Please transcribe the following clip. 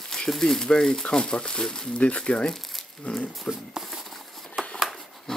Should be very compact, this guy. Let me put.